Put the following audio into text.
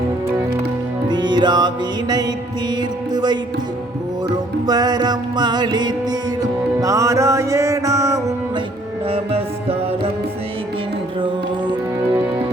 தீராவினை தீர்த்து வைத்து கோரும் வரம் அளித்திடும் நாராயணா உன்னை நமஸ்காரம் செய்கின்றோம்.